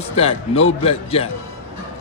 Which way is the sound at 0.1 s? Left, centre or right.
Centre.